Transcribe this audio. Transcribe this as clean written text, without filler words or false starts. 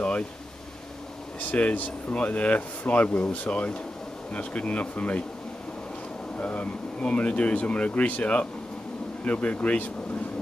Side. It says right there, flywheel side, and that's good enough for me. What I'm going to do is I'm going to grease it up, a little bit of grease.